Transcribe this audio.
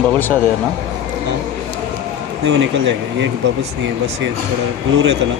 Bubbles are there ना? हाँ, नहीं, वो निकल जाएगा। ये बबल्स नहीं है, बस ये थोड़ा ग्लू रहता ना।